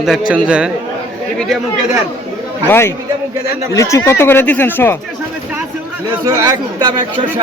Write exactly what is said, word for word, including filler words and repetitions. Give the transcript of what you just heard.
দেখছেন যে ভাই, লিচু কত করে দিচ্ছেন শ? লেসু একদম একশো।